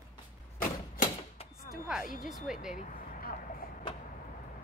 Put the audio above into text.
It's too hot. You just wait, baby. Ouch.